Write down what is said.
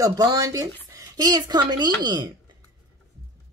Abundance. He is coming in.